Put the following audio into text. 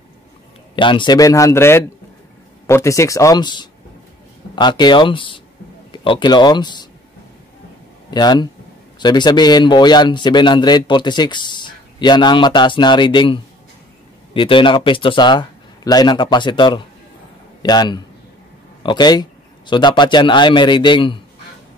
Yan, 746 ohms. K ohms o kilo ohms. Yan. So ibig sabihin buo yan, 746. Yan ang mataas na reading. Dito yung nakapisto sa line ng capacitor. Yan. Okay? So dapat yan ay may reading.